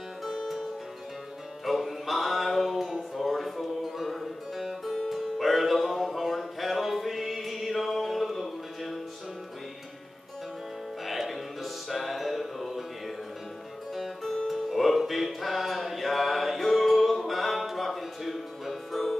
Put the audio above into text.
Toting my old 44, where the longhorn cattle feed on the lowly Jensen weed. Back in the saddle again. Whoopie-tie-yo, I'm rocking to and fro.